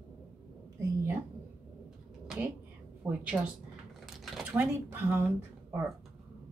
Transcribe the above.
Ayan. Okay. For just 20 pound or